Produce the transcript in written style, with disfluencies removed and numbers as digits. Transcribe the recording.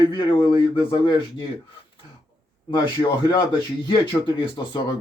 Перевірили незалежні наші оглядачі, є 440.